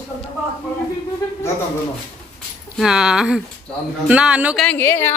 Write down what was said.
हाँ। ना, न्यू कहेंगे।